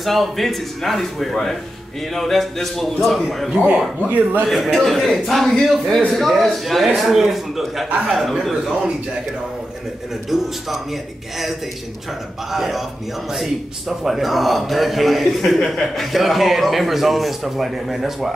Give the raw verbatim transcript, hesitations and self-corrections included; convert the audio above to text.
It's all vintage nineties wear, Right. man. And you know, that's that's what we were talking about earlier. You get you get lucky, man. Yeah, Tommy Hilfiger and all that That's, that's, shit. Yeah, I that's when some duck. I had a members only jacket on, and a, and a dude stopped me at the gas station trying to buy it off me. I'm like, see stuff like that, man. Nah, man, Duckhead, like, Duckhead members only and stuff like that, man. That's why.